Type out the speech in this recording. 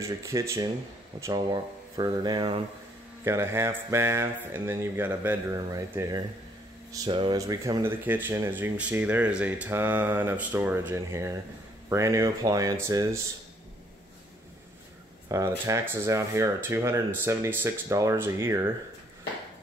Your kitchen, which I'll walk further down. Got a half bath, and then you've got a bedroom right there. So as we come into the kitchen, as you can see, there is a ton of storage in here. Brand new appliances. The taxes out here are $276 a year.